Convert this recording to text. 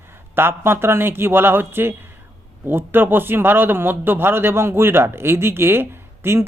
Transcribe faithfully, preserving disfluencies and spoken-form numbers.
তাপমাত্রা নিয়ে কি বলা হচ্ছে? উত্তর পশ্চিম ভারত, মধ্য ভারত এবং গুজরাট এইদিকে তিন।